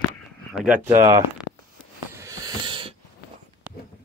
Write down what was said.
I got